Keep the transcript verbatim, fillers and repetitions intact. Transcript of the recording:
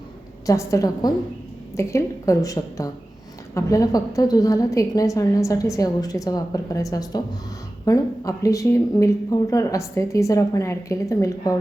जास्त टाकून देखील करू शकता. आपल्याला फक्त दुधाला थिकनेस आणण्यासाठीच या गोष्टीचा वापर करायचा असतो, पण आपली जी मिल्क पावडर असते ती जर आपण ॲड केली तर मिल्क पावडर.